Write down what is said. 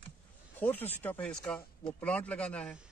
Fourth step है इसका, वो प्लांट लगाना है।